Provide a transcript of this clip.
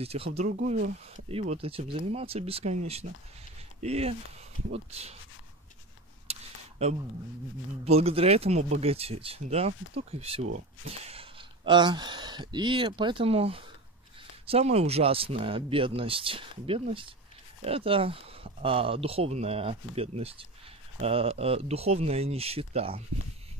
Их в другую, и вот этим заниматься бесконечно. И вот благодаря этому богатеть, да, только и всего. И поэтому самая ужасная бедность – это духовная бедность, духовная нищета.